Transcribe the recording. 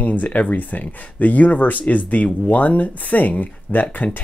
Everything. The universe is the one thing that contains.